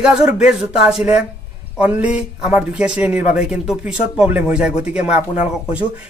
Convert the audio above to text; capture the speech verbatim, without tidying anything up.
পেগাজোৰ best জোতা আছিলে only আমাৰ দুখীয়া শ্ৰেণীৰ বাবে, কিন্তু পিছত প্ৰব্লেম হৈ যায়। গতিকে মই আপোনালোকক কৈছোঁ।